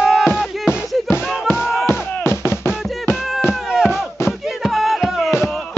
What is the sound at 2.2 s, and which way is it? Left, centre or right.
Music, left.